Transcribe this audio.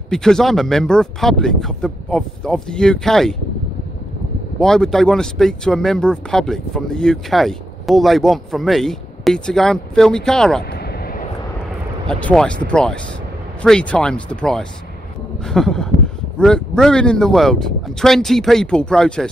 Because I'm a member of public of the UK. Why would they want to speak to a member of public from the UK? All they want from me is to go and fill my car up at twice the price, 3 times the price. Ruining the world. And 20 people protest.